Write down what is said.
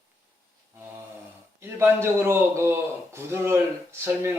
일반적으로 그 구두를 설명.